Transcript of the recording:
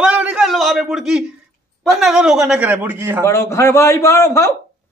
वालो निकल लो आवे बुड़की, 15 दिन होगा न करे बुड़की। हाँ। बड़ो घरबारी बारो भाव।